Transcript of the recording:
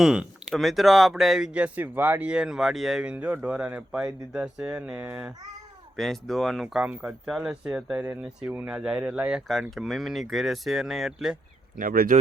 તો મિત્રો, આપણે આવી ગયા છીએ વાડીએ ને વાડીએ આવીને જો ઢોરાને પાઈ દીધા છે ને ભેંસ દોવાનું કામકાજ ચાલે છે અત્યારે. એને શિવને આજ હારે લાયા, કારણ કે મમ્મીની ઘરે છે નહીં એટલે. ને આપણે જો.